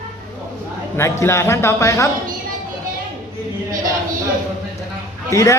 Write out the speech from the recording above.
นักกีฬาท่านต่อไปครับ ตีแดง